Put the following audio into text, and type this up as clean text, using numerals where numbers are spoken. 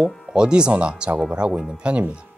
어디서나 작업을 하고 있는 편입니다.